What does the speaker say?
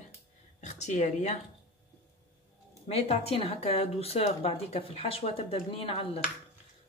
اختيارية، ما تعطينا هكا douceur بعديكا في الحشوه، تبدا بنين على الآخر.